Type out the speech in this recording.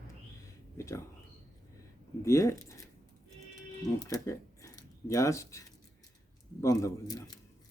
এটাও দিয়ে মুখটাকে জাস্ট বন্ধ করে দিলাম।